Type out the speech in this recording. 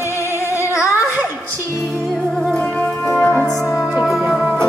I hate you. Let's take it down.